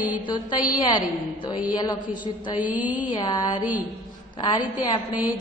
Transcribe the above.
તો તૈયારી, તો અહીંયા લખીશું તૈયારી. તો આ રીતે આપણે.